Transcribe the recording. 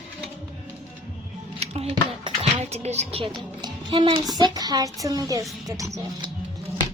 Ay, bir dakika, kartı gözüküyordu. Hemen size kartını göstereceğim.